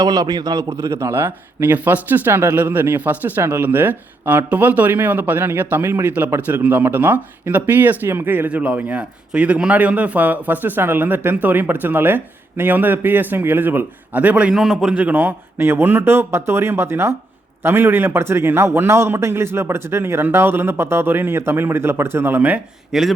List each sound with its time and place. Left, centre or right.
0.0 s a man's voice: right
0.7 s speech: right; by 14.5 s centre
14.5 s a man's voice: centre
15.0 s a man's voice: right
22.9 s speech: centre